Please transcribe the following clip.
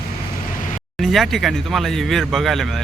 आणि या ठिकाणी तुम्हाला ही विहीर बघायला मिळेल.